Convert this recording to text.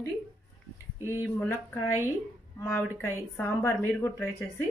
ఈ మునక్కాయ మామిడికాయ సాంబార్ మీరు కూడా ట్రై చేసి.